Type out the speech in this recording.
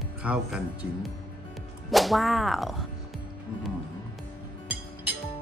ข้าวกันจิ้น Wow. อื้อหือ